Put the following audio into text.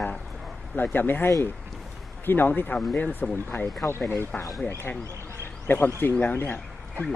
เราจะไม่ให้ พี่น้องที่ทำเรื่องสมุนไพรเข้าไปในป่าห้วยแข้ง แต่ความจริงแล้วเนี่ยที่อยู่